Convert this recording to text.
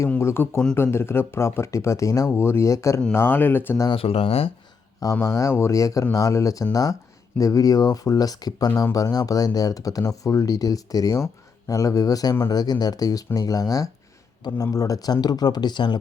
உங்களுக்கு கொண்டு வந்திருக்கிற ப்ராப்பர்ட்டி பார்த்தீங்கன்னா 1 ஏக்கர் 4 லட்சம் தாங்க சொல்கிறாங்க. ஆமாங்க, 1 ஏக்கர் 4 லட்சம் தான். இந்த வீடியோவை ஃபுல்லாக ஸ்கிப் பண்ணாமல் பாருங்கள். அப்போ தான் இந்த இடத்த பற்றின ஃபுல் டீட்டெயில்ஸ் தெரியும். நல்லா விவசாயம் பண்ணுறதுக்கு இந்த இடத்த யூஸ் பண்ணிக்கலாங்க. அப்புறம் நம்மளோட சந்துரு ப்ராப்பர்ட்டிஸ் சேனலை.